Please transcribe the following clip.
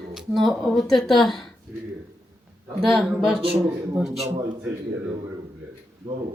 Но вот это, да, бачу, бачу. Давай, це Я говорю, блядь.